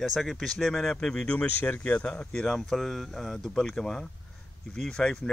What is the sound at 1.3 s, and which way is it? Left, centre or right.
Speech, left.